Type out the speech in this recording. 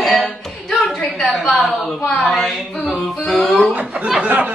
Don't drink that bottle of wine, boo-foo.